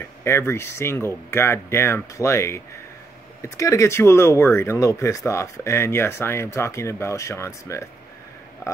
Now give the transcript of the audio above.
every single goddamn play, it's got to get you a little worried and a little pissed off. And yes, I am talking about Sean Smith.